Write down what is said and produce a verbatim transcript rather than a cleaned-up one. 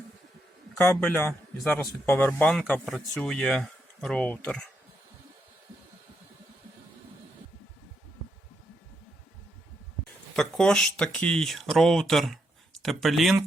Кабеля, і зараз від павербанка працює роутер. Також такий роутер T P-Link.